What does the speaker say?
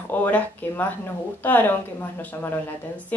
Obras que más nos gustaron, que más nos llamaron la atención.